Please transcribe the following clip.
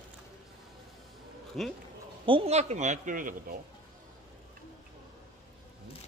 ん？本勝もやってるってこと？